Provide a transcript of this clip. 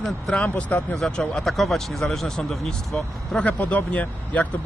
Trump ostatnio zaczął atakować niezależne sądownictwo, trochę podobnie jak to